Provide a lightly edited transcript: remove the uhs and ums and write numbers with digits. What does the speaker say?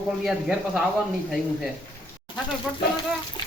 ઘેર પાછા આવવાનું નહીં થાય એવું છે. છાંટો પડતો નતો.